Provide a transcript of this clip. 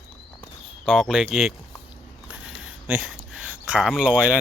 ตอกเหล็กอีก นี่ ขามันลอยแล้ว